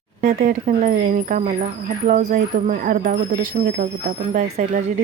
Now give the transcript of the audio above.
आणि आता या ठिकाणी लागले आहे मी कामाला. हा ब्लाऊज आहे तो मी अर्धा अगोदर शिवून घेतला होता, पण बॅक साईडला जी.